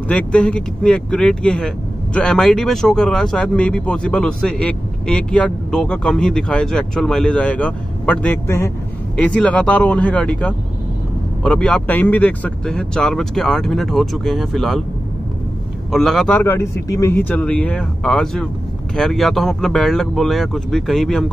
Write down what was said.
देखते हैं कि कितनी एक्यूरेट ये है। जो MID में शो कर रहा है शायद may be possible उससे एक या दो का कम ही दिखाए जो एक्चुअल माइलेज आएगा, बट देखते हैं। AC लगातार ऑन है गाड़ी का और अभी आप टाइम भी देख सकते हैं, 4:08 हो चुके हैं फिलहाल, और लगातार गाड़ी सिटी में ही चल रही है आज। खैर या तो हम अपना बैड लक बोलें या कुछ भी, कहीं भी हमको।